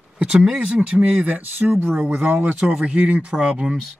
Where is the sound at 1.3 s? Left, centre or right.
Right.